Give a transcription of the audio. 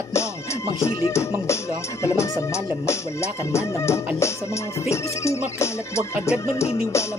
Mang mahilig, manggulang, malamang sa malamang wala ka na namang alam sa mga fake news kumakalat, wag agad maniniwala.